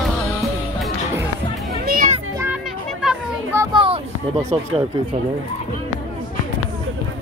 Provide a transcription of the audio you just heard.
Remember, subscribe to the channel.